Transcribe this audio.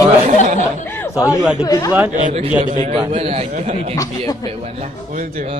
So you are the good one and we are the bad one. One, I can be a bad one lah. Volunteer.